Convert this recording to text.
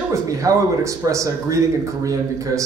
With me how I would express a greeting in Korean because